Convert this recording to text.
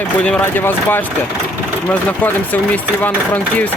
Будемо раді вас бачити. Ми знаходимося в місті Івано-Франківськ.